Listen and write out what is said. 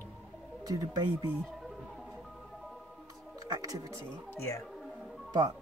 Do the baby activity. Yeah. But